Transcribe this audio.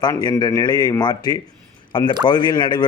என்ற நிலையை மாற்றி அந்த பகுதியில் நடைபெறும்.